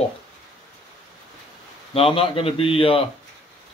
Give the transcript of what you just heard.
Now I'm not going to be